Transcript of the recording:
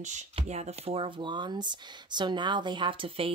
Yeah, the Four of Wands. So now they have to face